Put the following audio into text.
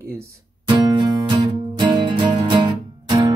Is.